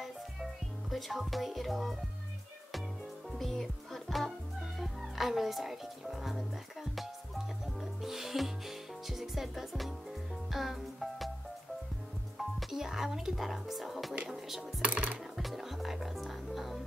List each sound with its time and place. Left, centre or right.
0.8 s speech: centre
3.3 s music: centre
5.0 s speech: centre
6.3 s music: centre
12.4 s music: centre
12.8 s speech: centre
14.8 s a sound: right
15.3 s music: centre